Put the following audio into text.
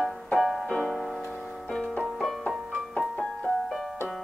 (no speech)